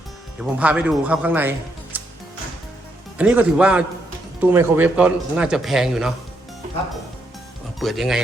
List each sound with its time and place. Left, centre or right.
0.6 s speech: centre
3.2 s speech: centre
7.8 s speech: centre